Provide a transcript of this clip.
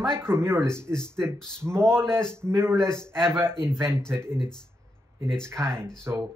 Micro mirrorless is the smallest mirrorless ever invented in its kind. So